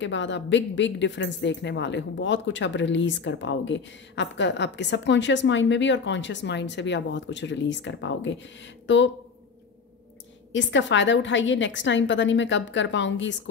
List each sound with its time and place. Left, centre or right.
0.0 s a woman's voice: left
10.5 s a woman's voice: left